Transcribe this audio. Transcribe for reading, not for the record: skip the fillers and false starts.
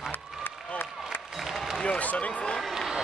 Oh, you have a setting for it?